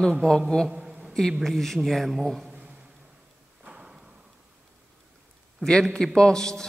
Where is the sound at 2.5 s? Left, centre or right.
Right.